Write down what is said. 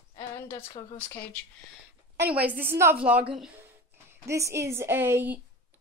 And that's Coco's cage. Anyways, this is not a vlog. This is a